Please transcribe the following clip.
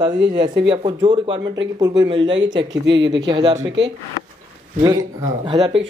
बता दीजिए, जैसे भी आपको जो रिक्वायरमेंट रहेगी पूरी पूरी मिल जाएगी। चेक कीजिए, ये देखिए 1000 रुपये के, हाँ। 1000 रुपये की।